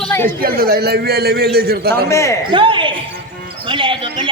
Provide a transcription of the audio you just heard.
Test எழுதுது, I love you, I love you எழுதி வச்சிருந்தான். தம்பி. டேய்.